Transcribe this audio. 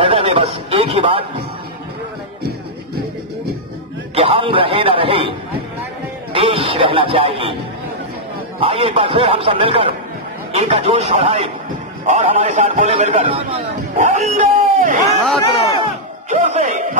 हृदय में बस एक ही बात कि हम रहे न रहे, देश रहना चाहिए। आइए एक बार फिर हम सब मिलकर इनका जोश बढ़ाएं और हमारे साथ बोले मिलकर वंदे मातरम। जोर से।